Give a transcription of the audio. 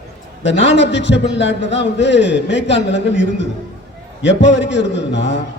இந்த நான் அப்ஜெக்ஷனபிள் லேண்ட்ல தான் வந்து மேய்க்கால் நிலங்கள் இருந்தது. எப்போ வரைக்கும் இருந்ததுன்னா,